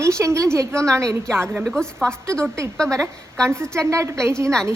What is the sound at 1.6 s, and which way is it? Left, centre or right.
A woman's voice, centre.